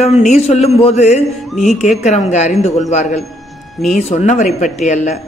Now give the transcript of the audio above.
நீ சொல்லும் போது நீ கேட்கிறவங்க அறிந்து கொள்வார்கள், நீ சொன்னவரை பற்றி அல்ல.